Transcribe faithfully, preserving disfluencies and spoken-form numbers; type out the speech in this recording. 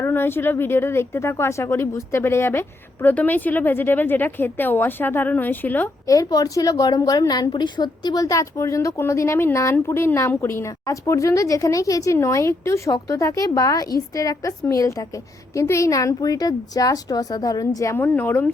দারুণ হয়েছিল। ভিডিওটা দেখতে থাকো, আশা করি বুঝতে পেরে যাবে। প্রথমেই ছিল ভেজিটেবল, যেটা খেতে অসাধারণ হয়েছিল। এরপর ছিল গরম গরম নানপুরি। সত্যি বলতে আজ পর্যন্ত কোনোদিন আমি নানপুরির নাম করি না। আজ পর্যন্ত যেখানেই খেয়েছি নয় একটু শক্ত থাকে বা ইস্টের একটা স্মেল থাকে, কিন্তু এই নানপুরিটা জাস্ট অসাধারণ, যেমন নরম।